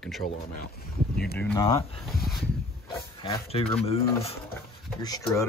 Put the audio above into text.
Control arm out. You do not have to remove your strut.